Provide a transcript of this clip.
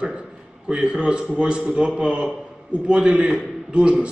Koji je Hrvatsku vojsku dopao u podjeli dužnosti.